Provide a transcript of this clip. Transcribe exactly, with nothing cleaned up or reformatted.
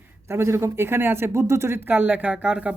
তারপর যেরকম এখানে আছে বুদ্ধচরিত কার লেখা, কার কাব্য।